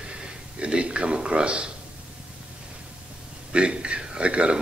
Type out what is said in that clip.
And they'd come across big, I got a